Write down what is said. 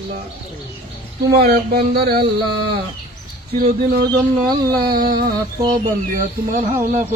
তোমার এক বান্দারে আল্লাহ চিরদিনের জন্য আল্লাহ হাত পা বান্দিয়া তোমার হাওলা।